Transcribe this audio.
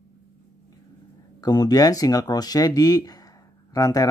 Kemudian single crochet di rantai.